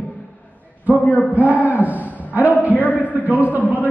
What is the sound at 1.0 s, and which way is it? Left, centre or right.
Speech, left.